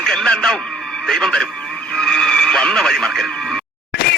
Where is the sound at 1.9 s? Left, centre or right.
Centre.